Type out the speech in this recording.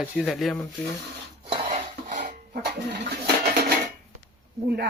भाजी झाली आहे म्हणते. फक्त गुंडा.